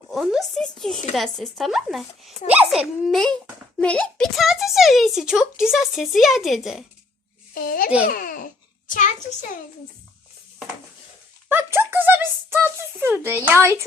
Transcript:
Onu siz düşünürsünüz, tamam mı? Neyse, Melek bir tane söylesin. Çok güzel sesi ya dedi. Öyle mi? Şarkı söylesin. Bak, çok güzel bir tatlı sürdü. Ya.